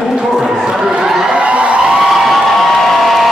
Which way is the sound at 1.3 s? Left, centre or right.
Right.